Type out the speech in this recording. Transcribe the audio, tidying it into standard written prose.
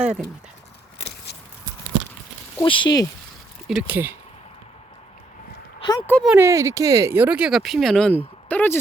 따야 됩니다. 꽃이 이렇게 한꺼번에 이렇게 여러 개가 피면은 떨어질.